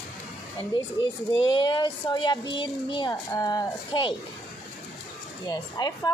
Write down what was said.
And this is their soya bean cake. Yes, I found.